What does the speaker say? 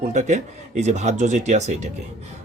কোনটাকে? এই যে ভাজ্য যেটি আছে এটাকে।